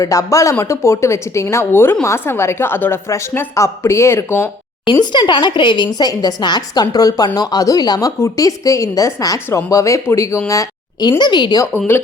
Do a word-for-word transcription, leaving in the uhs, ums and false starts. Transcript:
டப்பாவில் மட்டும் போட்டு வச்சிட்டிங்கன்னா ஒரு மாதம் வரைக்கும் அதோட ஃப்ரெஷ்னஸ் அப்படியே இருக்கும். இன்ஸ்டன்டான கிரேவிங்ஸை இந்த ஸ்நாக்ஸ் கண்ட்ரோல் பண்ணும். அதுவும் இல்லாமல் குட்டீஸ்க்கு இந்த ஸ்நாக்ஸ் ரொம்பவே பிடிக்குங்க. இந்த வீடியோ உங்களுக்கு.